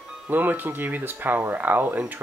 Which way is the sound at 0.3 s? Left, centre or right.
Right.